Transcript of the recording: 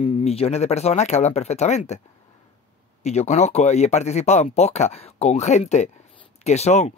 Millones de personas que hablan perfectamente. Y yo conozco y he participado en podcast con gente que son